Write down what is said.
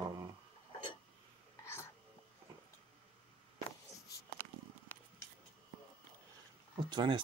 Ott van ez.